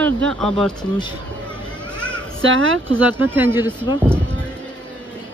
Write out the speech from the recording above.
Harbiden abartılmış. Seher kızartma tenceresi var.